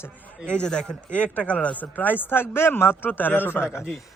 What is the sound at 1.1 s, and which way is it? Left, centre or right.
Speech, left.